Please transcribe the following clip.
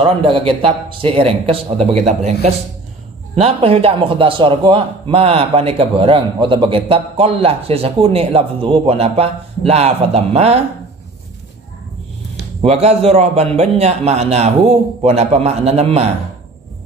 Dâ' ka kètab sè èrèngkes otabâ kètab rèngkes. Napa sè èoca' mukhtasar kowa? Ma panèka bhârâng otabâ kètab qalla sè sakonè' lafdhuhu ponapa lafadhâ ma. Wa katsura bân bânnya' ma'nahu ponapa ma'nana ma.